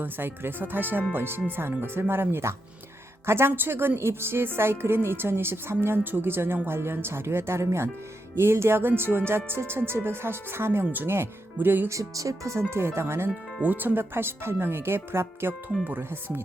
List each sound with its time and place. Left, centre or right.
0.0 s a woman's voice: right
8.4 s music: right
8.9 s a woman's voice: right
11.5 s speech: right
11.9 s speech: right
12.7 s music: right
13.2 s a woman's voice: right